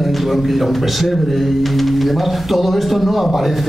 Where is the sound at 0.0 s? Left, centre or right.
Centre.